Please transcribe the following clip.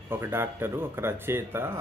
ఒక డాక్టరు, ఒక రచయిత.